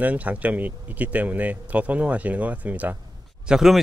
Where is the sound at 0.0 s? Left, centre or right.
Centre.